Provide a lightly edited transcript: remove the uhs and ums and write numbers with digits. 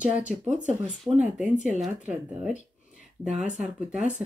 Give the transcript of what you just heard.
Ceea ce pot să vă spun, atenție la trădări, da, s-ar putea să